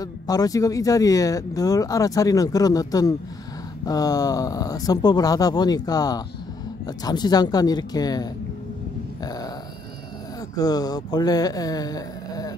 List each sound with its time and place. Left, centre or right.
0.0 s speech: centre
9.2 s a sound: centre
10.5 s speech: centre